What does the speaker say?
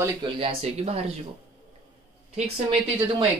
Molecule gas ହେଇକି ବାହାରିଯିବ। ଠିକ ସେମିତି ଯଦି ମୁଁ।